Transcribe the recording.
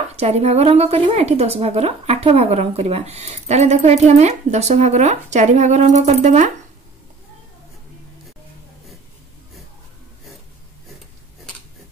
4 ଭାଗ ରଙ୍ଗ କରିବା, ଏଠି 10 ଭାଗର 8 ଭାଗ ରଙ୍ଗ କରିବା। ତାହେଲେ ଦେଖ, ଏଠି ଆମେ 10 ଭାଗର 4 ଭାଗ ରଙ୍ଗ କରିଦେବା।